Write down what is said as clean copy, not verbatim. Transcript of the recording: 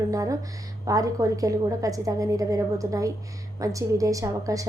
ఉన్నారో వారి కోరికలు కూడా ఖచ్చితంగా నెరవేరబోతున్నాయి. మంచి విదేశ అవకాశాలు.